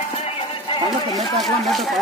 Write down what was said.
பள்ளத்தை மேட்டாக்கலாம், மேட்டை.